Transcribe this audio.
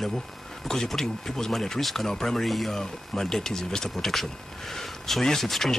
Level, because you're putting people's money at risk, and our primary mandate is investor protection. So yes, it's stringent.